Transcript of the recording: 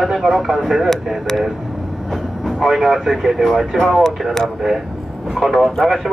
年頃完成の予定です。大井川水系では一番大きなダムで、この長島。